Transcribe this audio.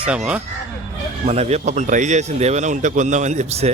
మన నవ్య పాపం ట్రై చేసింది, ఏమైనా ఉంటే కొందామని చెప్పేసి.